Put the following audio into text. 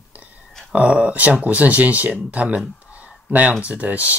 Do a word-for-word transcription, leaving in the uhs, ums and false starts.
呃，像古圣先贤他们那样子的。